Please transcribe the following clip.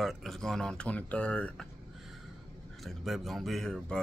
It's going on 23rd. I think the baby gonna be here about.